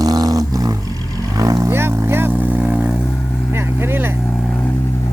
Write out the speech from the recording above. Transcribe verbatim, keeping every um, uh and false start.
เยี่ยมเยี่ยม เนี่ยแค่นี้แหละ